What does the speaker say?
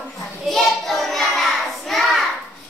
Je to na nás znát.